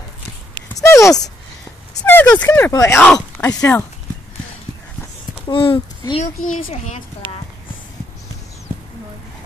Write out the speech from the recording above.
Snuggles! Snuggles, come here, boy. Oh, I fell. You can use your hands for that.